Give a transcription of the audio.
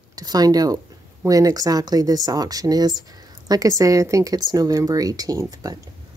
to find out when exactly this auction is. Like I say, I think it's November 18th, but.